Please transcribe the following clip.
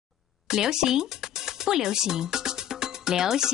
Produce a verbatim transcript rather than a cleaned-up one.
流行不流行？流行。